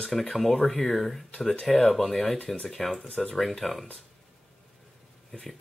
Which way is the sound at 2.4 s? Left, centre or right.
Left.